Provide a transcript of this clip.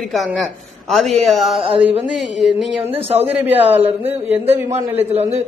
இருக்காங்க. அது வந்து நீங்க வந்து சவுதி அரேபியாவில இருந்து எந்த விமான நிலையத்துல வந்து.